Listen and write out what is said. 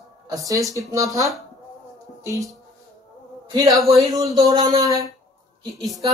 और शेष कितना था 30। फिर अब वही रूल दोहराना है कि इसका।